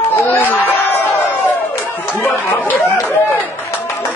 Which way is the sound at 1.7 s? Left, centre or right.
Left.